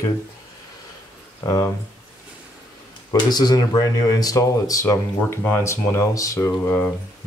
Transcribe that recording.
But this isn't a brand new install. It's working behind someone else, so.